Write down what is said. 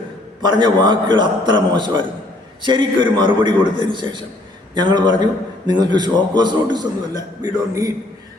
പറഞ്ഞ വാക്കുകൾ അത്ര മോശമായിരുന്നു. ശരിക്കൊരു മറുപടി കൊടുത്തതിന് ശേഷം ഞങ്ങൾ പറഞ്ഞു, നിങ്ങൾക്ക് show cause notice ഒന്നുമല്ല, we don't need.